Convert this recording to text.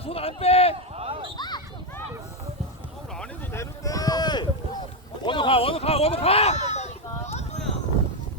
손 안 빼. 안 해도 되는데. 원우 가, 원우 가, 원우 가.